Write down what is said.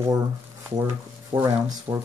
Four rounds, 4.